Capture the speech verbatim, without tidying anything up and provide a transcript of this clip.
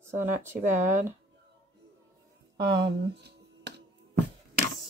So not too bad. Um,